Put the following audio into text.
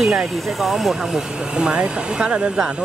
Trình này thì sẽ có một hạng mục mái cũng khá là đơn giản thôi.